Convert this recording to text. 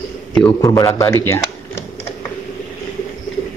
Diukur bolak-balik ya.